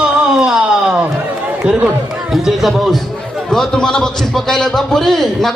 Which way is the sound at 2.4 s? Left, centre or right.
Centre.